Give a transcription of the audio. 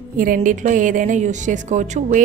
ఈ రెండిట్లో ఏదైనా యూస్ చేసుకోవచ్చు.